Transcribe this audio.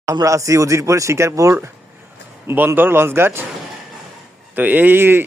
আমরা আছি উজিরপুর শিকারপুর বন্দর লঞ্চঘাট। তো এই